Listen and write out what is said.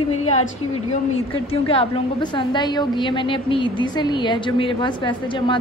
मेरी आज की वीडियो उम्मीद करती हूँ कि आप लोगों को पसंद आई होगी। ये मैंने अपनी ईदी से ली है, जो मेरे पास पैसे जमा।